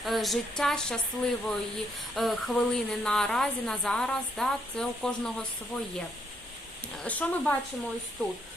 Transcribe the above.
Життя, щасливої хвилини наразі, на зараз, да, це у кожного своє. Що ми бачимо ось тут?